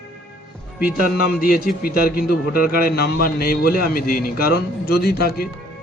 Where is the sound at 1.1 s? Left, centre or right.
Left.